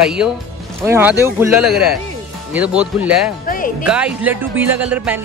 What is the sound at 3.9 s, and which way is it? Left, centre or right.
Speech, centre.